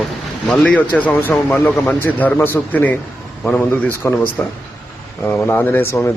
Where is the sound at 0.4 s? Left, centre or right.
Centre.